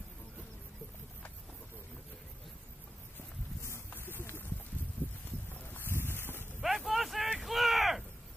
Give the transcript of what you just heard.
Back close and clear!